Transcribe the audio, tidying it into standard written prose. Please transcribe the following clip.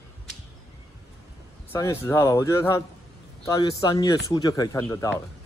3月10号吧，我觉得它大约3月初就可以看得到了。